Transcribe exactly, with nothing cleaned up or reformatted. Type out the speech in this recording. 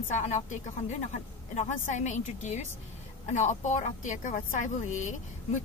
Sy aan apteke gaan doen, dan gaan en dan gaan sy my introduce na 'n paar apteke wat sy wil hê moet.